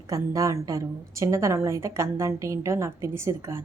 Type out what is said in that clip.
కంద అంటారు. చిన్నతనంలో అయితే కంద అంటే ఏంటో నాకు తెలిసేది కాదు.